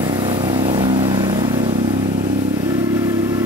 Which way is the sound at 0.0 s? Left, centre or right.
Centre.